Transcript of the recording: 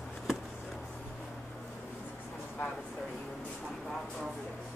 6 times 5 is 30. You would be 25 for all six.